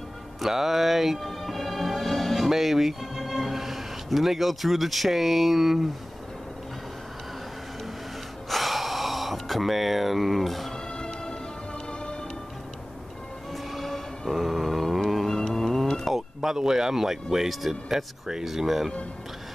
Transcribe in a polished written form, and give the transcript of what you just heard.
Alright. Maybe. Then they go through the chain of command. Oh, by the way, I'm like wasted. That's crazy, man.